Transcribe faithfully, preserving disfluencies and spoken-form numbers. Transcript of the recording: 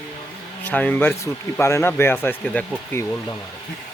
শামীম ভাইয়ের চুটকি পারে না, বেয়াস আজকে দেখবো কি বললাম। আর।